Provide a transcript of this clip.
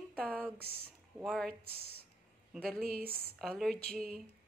Tags, warts, galis, allergy.